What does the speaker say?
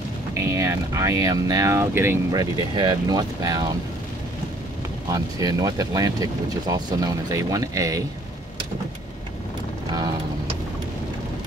And I am now getting ready to head northbound onto North Atlantic, which is also known as A1A.